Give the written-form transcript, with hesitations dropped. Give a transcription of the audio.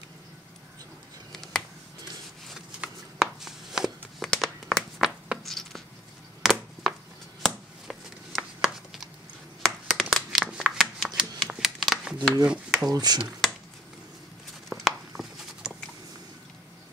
Даем получше.